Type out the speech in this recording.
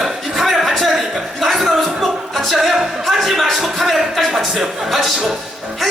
이 카메라 받쳐야 되니까. 이거 한 손 하면 손목 다치잖아요. 하지 마시고 카메라 끝까지 받치세요. 받치시고. 한